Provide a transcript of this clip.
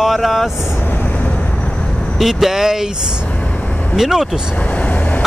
Horas e 10 minutos.